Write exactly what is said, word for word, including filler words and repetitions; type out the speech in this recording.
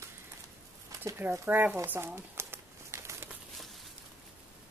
to put our gravels on.